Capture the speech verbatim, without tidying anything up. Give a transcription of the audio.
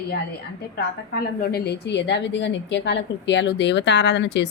చేయాలి. అంటే ప్రాతకాలంలోనే లేచి యథావిధిగా నిత్యకాల కృత్యాలు, దేవతారాధన.